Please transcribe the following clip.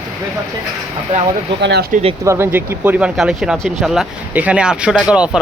Dress আছে, আপনারা আমাদের দোকানে আসলেই দেখতে পারবেন যে কি পরিমাণ কালেকশন আছে ইনশাল্লাহ। এখানে 800 টাকার অফার।